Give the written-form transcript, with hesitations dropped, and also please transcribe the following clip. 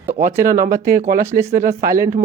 অচেনা নাম্বার থেকে কল আসলে সেটা সাইলেন্ট।